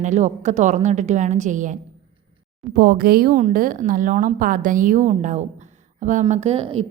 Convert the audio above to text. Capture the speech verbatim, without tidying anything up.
ഒക്കെ തുറന്നിട്ടിട്ട് വേണം ചെയ്യാൻ. പുകയും ഉണ്ട്, നല്ലോണം പതയും ഉണ്ടാവും. അപ്പോൾ നമുക്ക്.